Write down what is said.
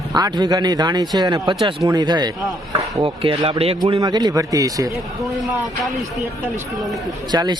8 વીઘાની ધાણી છે અને 50 ગુણી થાય. હા. ઓકે, એટલે આપણે એક ગુણીમાં કેટલી ભરતી છે? એક ગુણીમાં 40 થી 41 કિલો નીકળી. 40.